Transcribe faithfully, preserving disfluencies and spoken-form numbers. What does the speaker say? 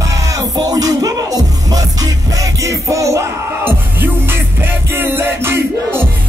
Five for you. Must get back and forth. You miss back and let me.